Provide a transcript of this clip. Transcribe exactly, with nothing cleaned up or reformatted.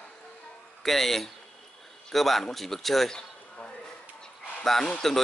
Cây này cơ bản cũng chỉ việc chơi, tán tương đối.